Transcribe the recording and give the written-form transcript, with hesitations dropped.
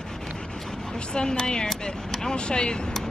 There's some there, but I want to show you.